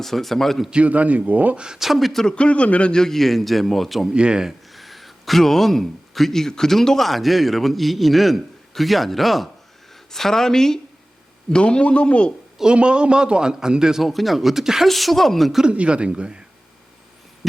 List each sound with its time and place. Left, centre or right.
0.0 s speech: centre
0.7 s speech: right
1.6 s speech: centre
2.2 s speech: centre
4.1 s a man's voice: centre
4.7 s a man's voice: centre
12.5 s a man's voice: centre
14.0 s speech: centre
15.6 s a man's voice: centre